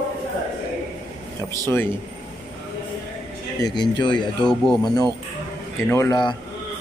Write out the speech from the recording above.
Chopsuey. Chicken Joy, adobo, manok, tinola.